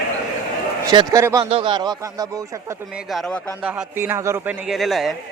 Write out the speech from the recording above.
शेतकरी बांधव, गारवा कांदा बघू शकता तुम्ही. गारवा कांदा हा 3000 रुपयांनी गेलेला आहे.